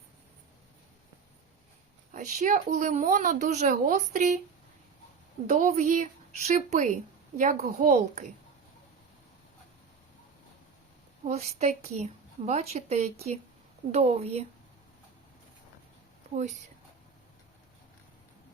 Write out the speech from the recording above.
А ще у лимона дуже гострі довгі шипи, як голки. Ось такі, бачите, які довгі. Ось.